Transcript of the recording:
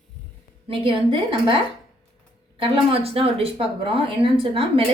இன்றைக்கி வந்து நம்ம கடலை மாவு வச்சு தான் ஒரு டிஷ் பார்க்க போகிறோம். என்னன்னு சொன்னால்